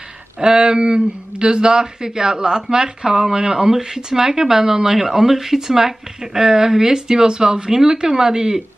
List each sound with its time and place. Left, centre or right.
0.4 s speech: right